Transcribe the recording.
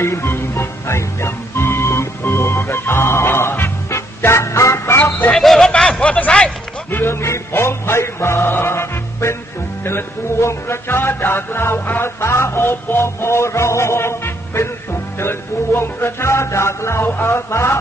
มีให้ยำยีปวงประชา จะอาสาปก ไอ้มือรถมาออกทางซ้าย เมื่อมีพ้องภัยมา เป็นสุขเจิดปวงประชาจากเราอาสาอปพร เป็นสุขเจิดปวงประชาจากเราอาสา